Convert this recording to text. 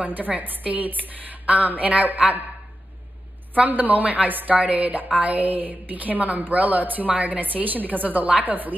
In different states. And I from the moment I started, I became an umbrella to my organization because of the lack of